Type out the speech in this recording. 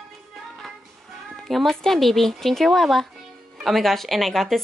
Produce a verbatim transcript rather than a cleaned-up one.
You're almost done, baby. Drink your wawa. Oh my gosh, and I got this.